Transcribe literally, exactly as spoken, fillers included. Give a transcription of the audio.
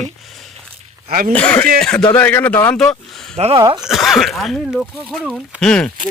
আপনি হচ্ছে দাদা, এখানে দাঁড়ান তো। দাদা, আপনি লক্ষ্য করুন। হুম।